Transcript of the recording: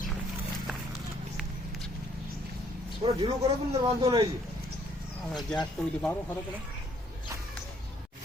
થોડો ઢીલું કરો, તમને વાંધો નહીં છે. હવે ગેસ તો બારો ખરો.